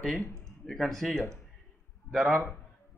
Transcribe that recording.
You can see here there are